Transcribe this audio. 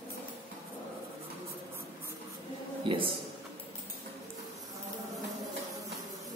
Yes.